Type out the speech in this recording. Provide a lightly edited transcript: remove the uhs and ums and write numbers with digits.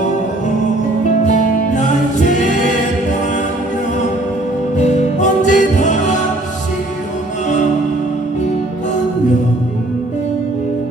나 이제 떠나면 언제 다시 오나. 안녕.